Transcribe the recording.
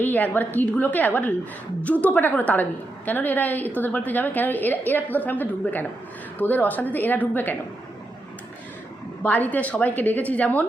এই একবার কিটগুলোকে একবার জুতো পেটা করে তাড়াবি। কেন রে এরা তোদের বাড়িতে যাবে কেন? এরা এরা তোদের ফ্যামিলিতে ঢুকবে কেন? তোদের অশান্তিতে এরা ঢুকবে কেন? বাড়িতে সবাইকে ডেকেছি যেমন।